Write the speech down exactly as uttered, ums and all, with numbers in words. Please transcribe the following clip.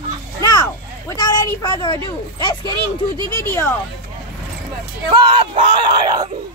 Now, without any further ado, let's get into the video.